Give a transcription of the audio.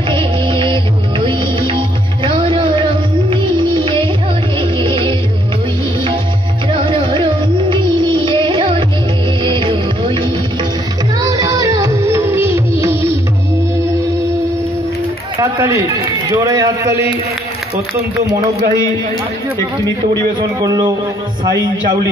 হে লই রণরঙ্গিনী এলো রে লই, রণরঙ্গিনী এলো রে লই, রণরঙ্গিনী। হাততালি, জোরে হাততালি। অত্যন্ত মনোগ্রাহী একটি নৃত্য পরিবেশন করলো সাইন চাউলি।